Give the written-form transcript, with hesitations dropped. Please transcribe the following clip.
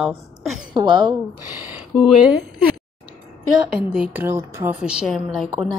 Wow. Where? Yeah, and they grilled Prof Shem like on.